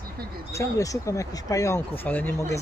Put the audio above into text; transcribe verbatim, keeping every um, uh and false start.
Ciągle szukam jakichś pająków, ale nie mogę.